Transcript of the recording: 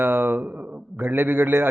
घडले बिघडले.